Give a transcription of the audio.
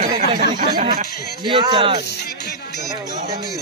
ये 4।